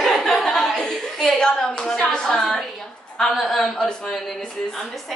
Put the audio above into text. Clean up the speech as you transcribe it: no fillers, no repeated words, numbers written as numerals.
Yeah, y'all know me. My name is Sean. I'm the oldest one, and then this is. I'm the